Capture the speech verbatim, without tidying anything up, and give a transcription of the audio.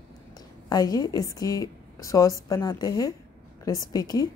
आइए इसकी सॉस बनाते हैं क्रिस्पी की।